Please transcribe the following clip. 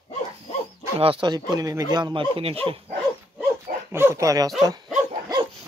Asta îi punem imediat, mai punem și mâncătoarea asta.